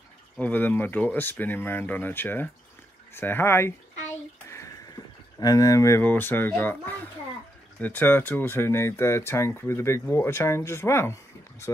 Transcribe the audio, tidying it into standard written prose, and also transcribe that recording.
Other than my daughter spinning round on her chair. Say hi. Hi. And then we've also got the turtles who need their tank with a big water change as well. So